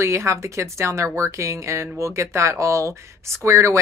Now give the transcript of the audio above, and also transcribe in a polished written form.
Have the kids down there working, and we'll get that all squared away.